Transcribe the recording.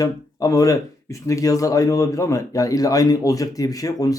Ama öyle üstündeki yazılar aynı olabilir ama yani illa aynı olacak diye bir şey yok. Onu